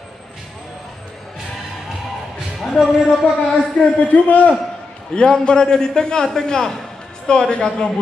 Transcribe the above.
Anda boleh dapatkan aiskrim percuma yang berada di tengah-tengah store Decathlon.